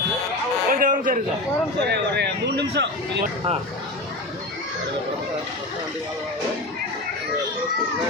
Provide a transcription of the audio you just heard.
கொஞ்சம் சரி சார். ஒரு 3 நிமிஷம். ஆ.